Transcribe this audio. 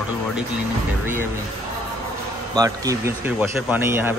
Total body cleaning कर रही है अभी। बाट की विंडशील्ड वॉशर पानी यहाँ।